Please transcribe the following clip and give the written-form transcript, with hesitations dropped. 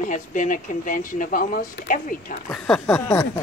Has been a convention of almost every time.